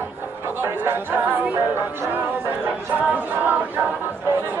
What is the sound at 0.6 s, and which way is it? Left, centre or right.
Speech, right.